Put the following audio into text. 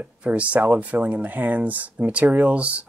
Very solid feeling in the hands. The materials